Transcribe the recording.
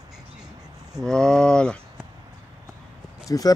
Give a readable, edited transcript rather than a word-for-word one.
Voilà. Tu me fais.